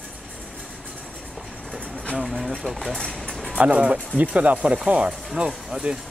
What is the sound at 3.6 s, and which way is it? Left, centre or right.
Speech, right.